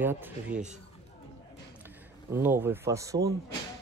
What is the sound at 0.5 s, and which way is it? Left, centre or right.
Speech, right.